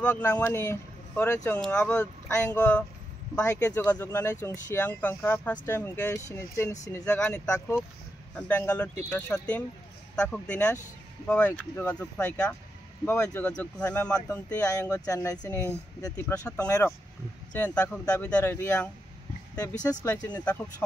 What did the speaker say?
Bak nangmani pore chwng abo ayango bahai khe jogajog nanai chwng siya wng tongkha. First time hinkhe chini sinijak ani takhuk Bangalore Tiprasa team takhuk Dinesh, bo bai jogajog khlaikha. Bo bai jogajog khlaima madhyam tei ayango Chennai chini je Tiprasa tongnai rok, chini takhuk Dabidar Reang tei bishesh khlai chini takhuk.